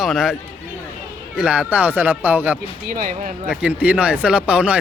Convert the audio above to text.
นะ อีหลาเต้าซาลาเปากับ กินตีหน่อยเพราะนั้น อยากกินตีหน่อยซาลาเปาหน่อย